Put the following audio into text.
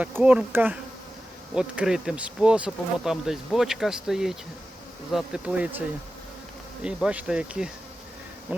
Закормка відкритим способом, там десь бочка стоїть за теплицею. І бачите, які.